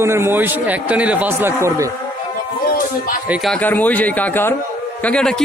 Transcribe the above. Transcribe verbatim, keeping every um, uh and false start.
মহিষ একটা নিলে পাঁচ লাখ পড়বে। এই কাকার মহিষ, এই কাকার কাকা এটা কি?